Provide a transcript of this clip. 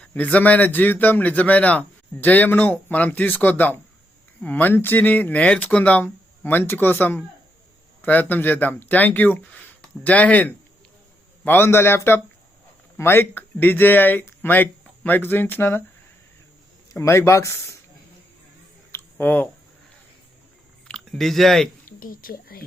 నిజమైన జీవితం, నిజమైన జయమును మనం తీసుకొద్దాం. మంచిని నేర్చుకుందాం, మంచి కోసం ప్రయత్నం చేద్దాం. Thank you. జై హింద్. బాగుందా laptop? Mic DJI mic చూపించినా, mic box. ఓ DJI. DJI.